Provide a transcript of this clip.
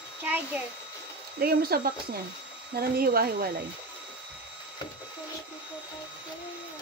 Charger. Lagay mo sa box niya. Para hindi hiwa-hiwalay.